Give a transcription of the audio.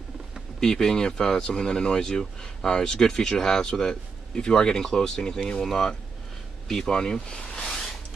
Beeping if it's something that annoys you. It's a good feature to have so that if you are getting close to anything, it will not beep on you.